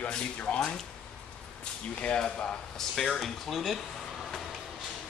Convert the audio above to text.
Underneath your awning, you have a spare included.